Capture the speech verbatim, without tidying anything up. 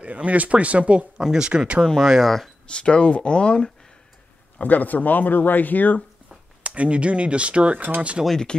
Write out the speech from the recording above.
I mean, it's pretty simple. I'm just gonna turn my uh, stove on. I've got a thermometer right here, and you do need to stir it constantly to keep